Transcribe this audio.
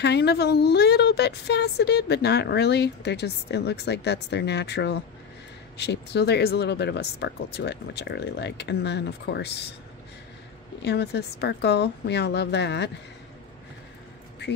Kind of a little bit faceted, but not really. They're just, it looks like that's their natural shape. So there is a little bit of a sparkle to it, which I really like. And then, of course, the amethyst sparkle. We all love that.